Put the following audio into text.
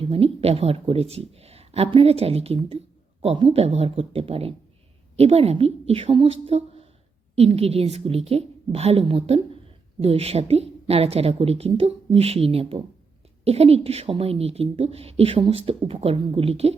পরিমাণে ব্যবহার করেছি। আপনারা চাইলে কিন্তু কমও ব্যবহার করতে পারেন। এবার আমি এই সমস্ত ইনগ্রিডিয়েন্টসগুলিকে ভালো মতন দইয়ের সাথে নাড়াচাড়া করে কিন্তু মিশিয়ে নেব। এখানে একটু সময় নিয়ে কিন্তু এই সমস্ত উপকরণগুলিকে।